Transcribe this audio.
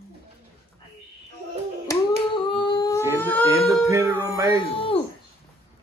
Ooh. Independent amazing.